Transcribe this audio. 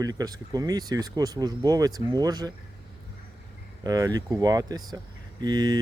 Лікарської комісії військовослужбовець може лікуватися. І